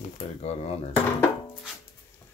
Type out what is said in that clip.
I got it on there. So.